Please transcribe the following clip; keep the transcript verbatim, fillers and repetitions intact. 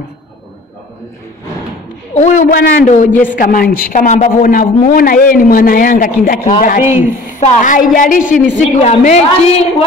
Huyu bwana ndo Jessica Manji, kama ambavyo unamuona yeye ni mwana Yanga kindakindaki, haijalishi ni siku ya mechi.